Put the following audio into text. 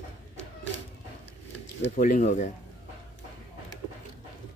ये फोल्डिंग हो गया।